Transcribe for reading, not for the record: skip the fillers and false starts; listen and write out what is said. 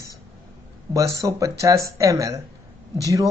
250 ml 0.